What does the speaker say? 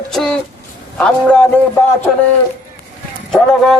আমরা নির্বাচনে জনগণ।